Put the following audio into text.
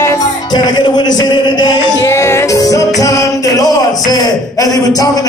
Can I get a witness in here today? Yes. Sometimes the Lord said, as he was talking